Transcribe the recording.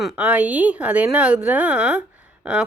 ஆகி அது என்ன ஆகுதுன்னா,